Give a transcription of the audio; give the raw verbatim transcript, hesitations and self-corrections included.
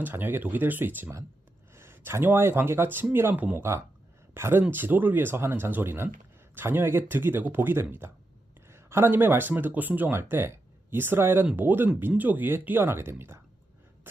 자녀에게 독이 될 수 있지만 자녀와의 관계가 친밀한 부모가 바른 지도를 위해서 하는 잔소리는 자녀에게 득이 되고 복이 됩니다. 하나님의 말씀을 듣고 순종할 때 이스라엘은 모든 민족 위에 뛰어나게 됩니다.